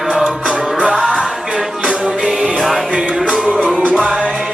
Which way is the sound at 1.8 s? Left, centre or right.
Right.